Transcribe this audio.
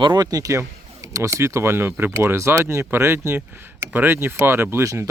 Поворотники, освітлювальні прибори задні, передні, передні фари, ближній.